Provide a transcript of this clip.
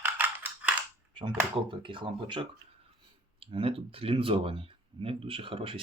В чому прикол таких лампочок? Вони тут лінзовані. У них дуже хороший.